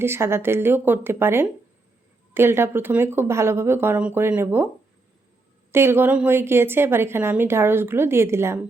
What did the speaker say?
সাদা তেল দিয়েও করতে পারেন। তেলটা প্রথমে খুব ভালোভাবে গরম করে নেব। তেল গরম হয়ে গিয়েছে, এবার এখানে আমি ঢ্যাঁড়সগুলো দিয়ে দিলাম।